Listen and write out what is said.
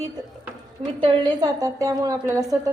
वितळले जातात, त्यामुळे आपल्याला सतत.